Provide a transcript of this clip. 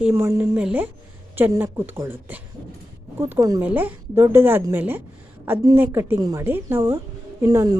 ಈ ಮಣ್ಣಿನ ಮೇಲೆ ಚೆನ್ನಾಗಿ ಕೂತ್ಕೊಳ್ಳುತ್ತೆ. ಕೂತ್ಕೊಂಡ್ಮೇಲೆ ದೊಡ್ಡದಾದಮೇಲೆ ಅದನ್ನೇ ಕಟ್ಟಿಂಗ್ ಮಾಡಿ ನಾವು ಇನ್ನೊಂದು.